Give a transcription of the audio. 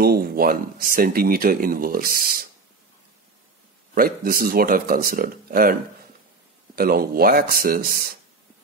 1 centimeter inverse, right? This is what I've considered. And along y-axis,